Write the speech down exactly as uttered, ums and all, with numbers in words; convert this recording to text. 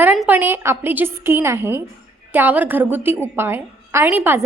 साधारणपणे आपली जी स्किन आहे त्यावर घरगुती उपाय आणि बाजार.